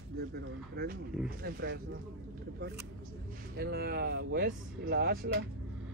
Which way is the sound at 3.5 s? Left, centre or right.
Right.